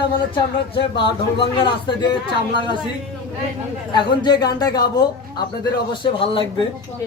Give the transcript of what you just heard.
আমাদের চামড়া হচ্ছে বা ঢোলভাঙ্গা রাস্তা দিয়ে চামড়াগাছি। এখন যে গানটা গাবো আপনাদের অবশ্যই ভালো লাগবে।